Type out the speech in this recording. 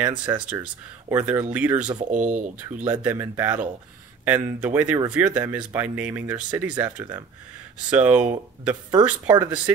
Ancestors or their leaders of old who led them in battle. And the way they revere them is by naming their cities after them. So the first part of the city